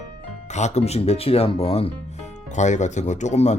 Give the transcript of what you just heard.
가끔씩 며칠에 한번 과일 같은 거 조금만.